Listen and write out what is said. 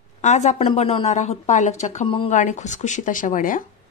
आज आपण बनवणार आहोत पालकच्या खमंग आणि खुसखुशीत अशा वड्या.